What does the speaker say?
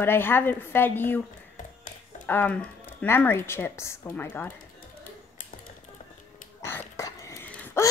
But I haven't fed you memory chips. Oh my god.